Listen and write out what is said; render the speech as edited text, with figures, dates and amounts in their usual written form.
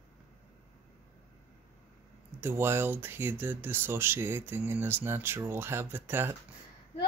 The wild, he did dissociating in his natural habitat.